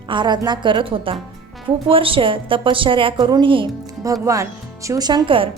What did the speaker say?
आराधना करत होता. खूप वर्ष तपश्चर्या करूनही भगवान शिवशंकर.